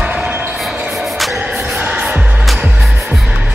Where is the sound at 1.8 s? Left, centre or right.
Centre.